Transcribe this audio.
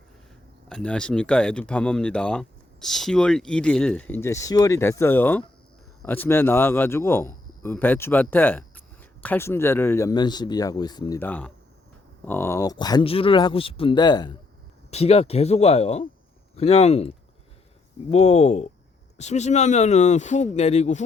안녕하십니까, 에듀파머입니다. 10월 1일, 이제 10월이 됐어요. 아침에 나와가지고 배추밭에 칼슘제를 엽면 시비하고 있습니다. 관주를 하고 싶은데 비가 계속 와요. 그냥 뭐 심심하면은 훅 내리고 훅.